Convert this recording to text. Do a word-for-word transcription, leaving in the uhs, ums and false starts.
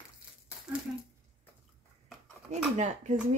Okay. Maybe not, because